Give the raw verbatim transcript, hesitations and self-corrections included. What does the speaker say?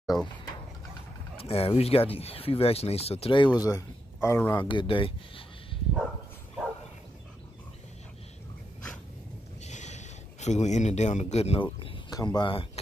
So, yeah, we just got the few vaccinations. So today was a all around good day. Figure we end the day on a good note. Come by.